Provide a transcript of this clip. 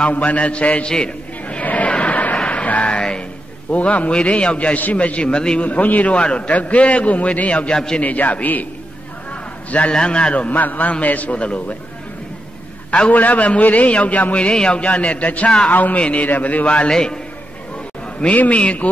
အောင်ဘယ်နှဆယ်ရှိတယ်။ ကဲ ဟိုကမွေတင်းယောက်ျားရှိမရှိမသိဘူး။ ဘုန်းကြီးတို့ကတော့တကယ်ကိုမွေတင်းယောက်ျားဖြစ်နေကြပြီ။ ဇလန်းကတော့မတ်သမ်းမဲဆိုသလိုပဲ။ အခုလည်းပဲမွေတင်းယောက်ျားမွေတင်းယောက်ျားနဲ့တခြားအောင်မင်းနေတယ်။ ဘယ်သူပါလဲ။ မိမိကို